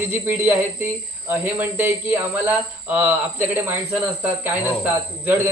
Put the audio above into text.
जी पिढी आहे ती हे म्हणते की आम्हाला आपल्याकडे माणसं नसतात, काय नसतात, जड.